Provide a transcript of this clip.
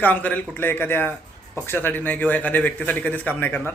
काम करेल, कुठल्या एखाद्या पक्षासाठी नाही किंवा एखाद्या व्यक्तीसाठी कधीच काम नाही करणार.